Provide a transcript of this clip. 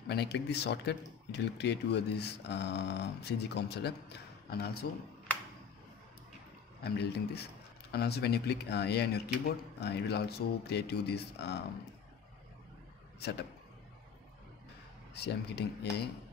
When I click this shortcut, it will create you this CGComp setup, and also I'm deleting this. And also when you click A on your keyboard, it will also create you this setup. See, I'm hitting A.